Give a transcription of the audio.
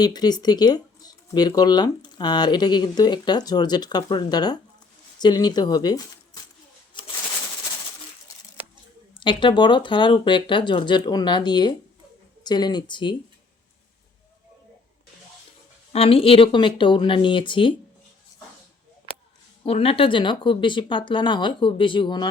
Fridge থেকে বের করলাম। আর এটাকে কিন্তু একটা জর্জেট কাপড়ের দ্বারা চেলে নিতে হবে। একটা বড় থালার উপরে একটা জর্জেট ওড়না দিয়ে চেলে নিচ্ছি। আমি এরকম একটা ওড়না নিয়েছি। ওড়নাটা যেন খুব বেশি পাতলা না হয়, খুব বেশি ঘন।